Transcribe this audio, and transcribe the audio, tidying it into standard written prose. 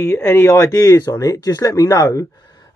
Any ideas on it, just let me know.